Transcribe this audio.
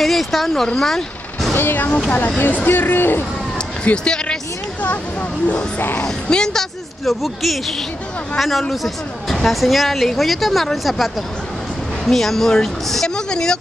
Media estaba normal. Ya llegamos a la Finisterre. Finisterre. Miren todas esas luces. Miren todas esas lobuquis. Ah, no, luces. La señora le dijo, yo te amarro el zapato. Mi amor. Hemos venido.